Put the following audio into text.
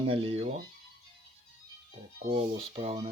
Наліво. По колу справа.